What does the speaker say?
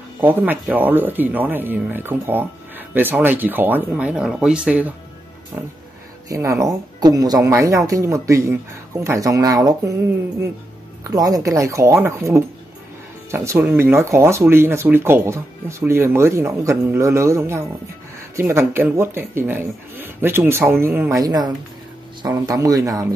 Có cái mạch đó nữa thì nó lại không khó. Về sau này chỉ khó những máy là nó có IC thôi. Đấy. Thế là nó cùng một dòng máy nhau, thế nhưng mà tùy, không phải dòng nào nó cũng cứ nói rằng cái này khó là không đúng. Chẳng mình nói khó Sony là Sony cổ thôi, Sony này mới thì nó cũng gần lơ lớ giống nhau. Thế mà thằng Kenwood ấy, thì lại nói chung sau những máy là sau năm 80 là.